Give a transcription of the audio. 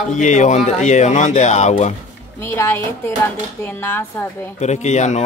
Y ellos no han de agua. Mira este grande tenaza, ve. Pero es que ya no.